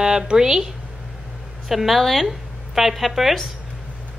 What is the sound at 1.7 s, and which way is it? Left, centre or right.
A woman's voice, centre.